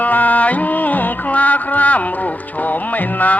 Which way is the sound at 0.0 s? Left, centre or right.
Left.